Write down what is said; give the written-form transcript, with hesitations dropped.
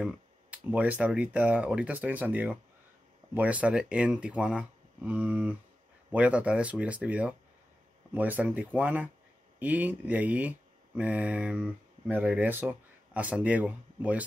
Voy a estar ahorita estoy en San Diego. Voy a estar en Tijuana. Voy a tratar de subir este video. Voy a estar en Tijuana y de ahí me regreso a San Diego. Voy a